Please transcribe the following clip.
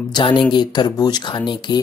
जानेंगे तरबूज खाने के।